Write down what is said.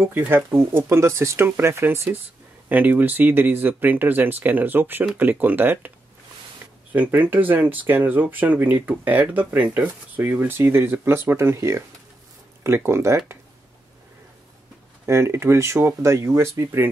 You have to open the system preferences and you will see there is a printers and scanners option. Click on that. So in printers and scanners option, we need to add the printer. So you will see there is a plus button here. Click on that and it will show up the USB.